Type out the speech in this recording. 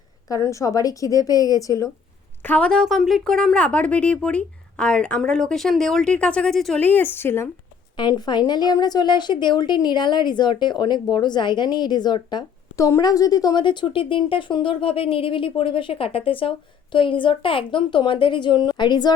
কারণ সবারই খিদে পেয়ে গেছিলো। খাওয়া দাওয়া কমপ্লিট করে আমরা আবার বেরিয়ে পড়ি। আর আমরা লোকেশন দেউলটির কাছাকাছি চলেই এসেছিলাম। অ্যান্ড ফাইনালি আমরা চলে আসি দেউলটি নিরালা রিসর্টে। অনেক বড় জায়গা নিয়ে এই রিসর্টটা। তোমরাও যদি তোমাদের ছুটির দিনটা সুন্দরভাবে নিরিবিলি পরিবেশে কাটাতে চাও, তো এই রিসর্টটা একদম তোমাদেরই জন্য। আর রিসর্ট।